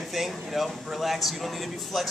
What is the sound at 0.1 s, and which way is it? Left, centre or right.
Speech, centre.